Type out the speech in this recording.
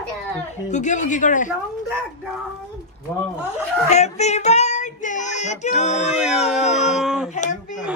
Kuki buki kore. Wow. Happy birthday to you. Happy.